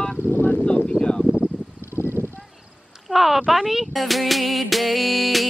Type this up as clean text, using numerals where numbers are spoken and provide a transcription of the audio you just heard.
Let Sophie go. Oh, bunny. Every day.